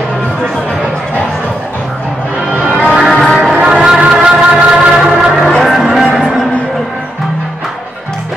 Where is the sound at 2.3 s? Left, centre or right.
Right; by 6.0 s centre.